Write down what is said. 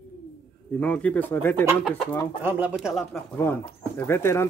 Irmão aqui, pessoal, é veterano, pessoal. Vamos lá, botar lá pra fora. Vamos. É veterano.